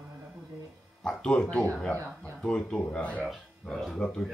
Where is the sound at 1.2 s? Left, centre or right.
Centre.